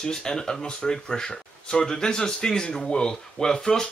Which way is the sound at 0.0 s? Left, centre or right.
Centre.